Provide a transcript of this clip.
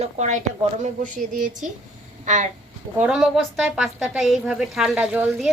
কড়াইটা গরমে বসিয়ে দিয়েছি, আর গরম অবস্থায় পাস্তাটা এইভাবে ঠান্ডা জল দিয়ে।